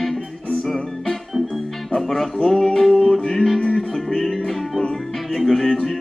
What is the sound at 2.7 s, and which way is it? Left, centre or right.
Music, centre.